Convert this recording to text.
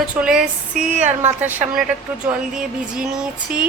চলে এসেছি, আর মাথার সামনেটা একটু জল দিয়ে ভিজিয়ে নিয়েছি।